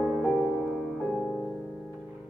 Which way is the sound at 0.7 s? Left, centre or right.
Centre.